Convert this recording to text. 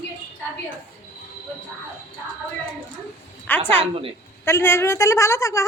আচ্ছা। আনবো নে। তাহলে তাহলে ভালো থাকো।